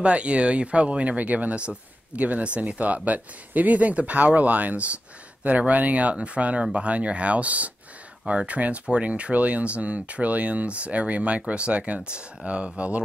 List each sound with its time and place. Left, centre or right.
0.0 s speech: right